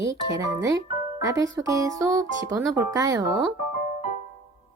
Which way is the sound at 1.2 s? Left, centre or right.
Centre.